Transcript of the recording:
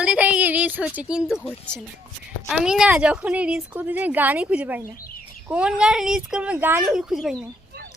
থেকে রিলস হচ্ছে কিন্তু হচ্ছে না। আমি না যখনই রিলস করতে যাই গানই খুঁজে পাই না, কোন গান রিলস করবো গানই খুঁজে পাই না।